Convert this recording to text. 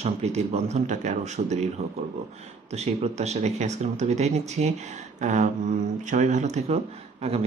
সম্প্রীতির বন্ধনটাকে আরও সুদৃঢ় করব। তো সেই প্রত্যাশা রেখে আজকের মতো বিদায় নিচ্ছি। সবাই ভালো থেকো। আগামী।